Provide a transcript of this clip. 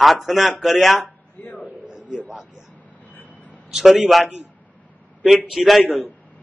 હાથના કર્યા હૈયે વાગ્યા. છરી વાગી, પેટ ચીરાઈ ગયું.